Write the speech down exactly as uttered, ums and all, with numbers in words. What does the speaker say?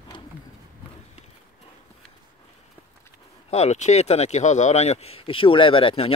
Hallod, séta neki haza aranyos, és jó leveretni a.